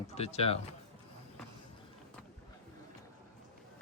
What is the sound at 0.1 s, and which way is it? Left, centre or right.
Speech, centre.